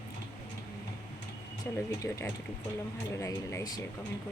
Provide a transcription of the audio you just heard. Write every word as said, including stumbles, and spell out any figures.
চলো, ভিডিওটা এতটুকু করলাম। ভালো লাগলে like, share, comment.